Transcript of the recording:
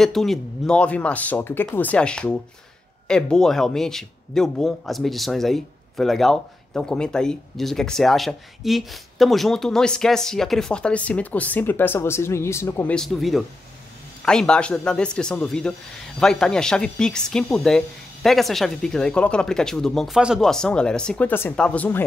Tune 9 Masoch, o que é que você achou? É boa realmente? Deu bom as medições aí? Foi legal? Então comenta aí, diz o que é que você acha. E tamo junto, não esquece aquele fortalecimento que eu sempre peço a vocês no início e no começo do vídeo. Aí embaixo, na descrição do vídeo, vai estar minha chave Pix. Quem puder, pega essa chave Pix aí, coloca no aplicativo do banco, faz a doação, galera. 50 centavos, R$1.